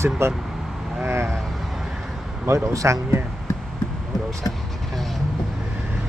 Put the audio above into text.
Lexington mới đổ xăng nha, mới đổ xăng.